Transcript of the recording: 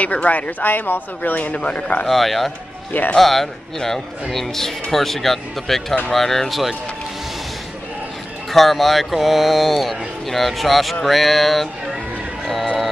Favorite riders? I am also really into motocross. Oh, yeah? Yes. You know, I mean, of course you got the big-time riders like Carmichael and, you know, Josh Grant, and,